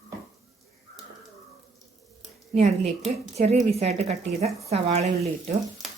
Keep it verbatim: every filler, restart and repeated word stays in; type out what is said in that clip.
ഇനി അതിലേക്ക് ചെറിയ പീസായിട്ട് കട്ട് ചെയ്ത സവാള ഉള്ളി ഇട്ടു.